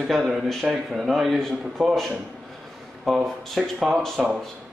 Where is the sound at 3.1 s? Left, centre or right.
Centre.